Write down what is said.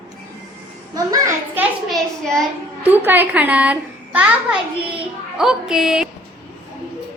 Mamma, आज काय special? तू काय खाणार? पावभाजी. ओके.